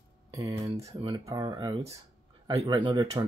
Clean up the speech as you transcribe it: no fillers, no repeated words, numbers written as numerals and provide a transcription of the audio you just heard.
And I'm going to power out. Right now they're turned